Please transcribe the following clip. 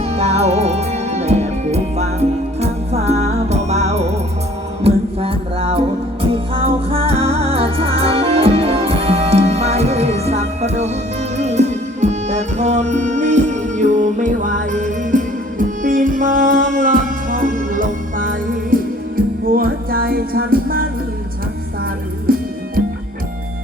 เก่า แม่ผู้ฟังข้างฟ้าเบาๆ เหมือนแฟนเราที่เขาฆ่าฉัน ไม่สับประดน แต่ทนนิ่งอยู่ไม่ไหว ปีนมองลอดช่องลงไป หัวใจฉันมันชักสั่น